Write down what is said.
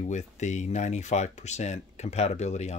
With the 95% compatibility on.